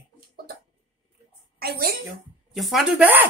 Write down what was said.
What the? I win? You fight back.